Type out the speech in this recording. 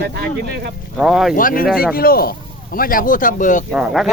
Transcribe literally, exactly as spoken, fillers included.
กินเลยครับ ร้อย วันหนึ่งสี่กิโลเอามาจากภูทับเบิก ก็ราคา